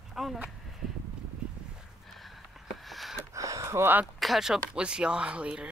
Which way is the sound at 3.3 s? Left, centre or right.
Right.